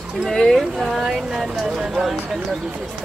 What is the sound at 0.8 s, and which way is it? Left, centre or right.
Speech, centre.